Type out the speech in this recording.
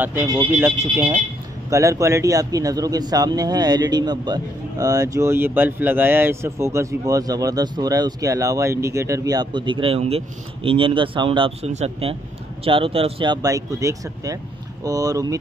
आते हैं वो भी लग चुके हैं। कलर क्वालिटी आपकी नज़रों के सामने है। एलईडी में जो ये बल्ब लगाया है इससे फोकस भी बहुत ज़बरदस्त हो रहा है। उसके अलावा इंडिकेटर भी आपको दिख रहे होंगे। इंजन का साउंड आप सुन सकते हैं। चारों तरफ से आप बाइक को देख सकते हैं और उम्मीद।